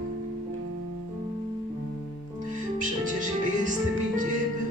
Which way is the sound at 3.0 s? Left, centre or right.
Right.